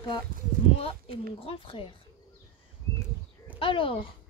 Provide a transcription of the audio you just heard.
Pas moi et mon grand frère. Alors,